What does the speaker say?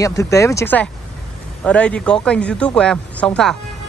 Nghiệm thực tế về chiếc xe. Ở đây thì có kênh YouTube của em, Song Thảo.